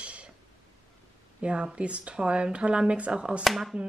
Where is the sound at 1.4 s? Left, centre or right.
Right.